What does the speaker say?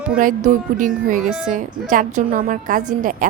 পুরাই দই পুডিং হয়ে গেছে, যার জন্য আমার কাজিনরা।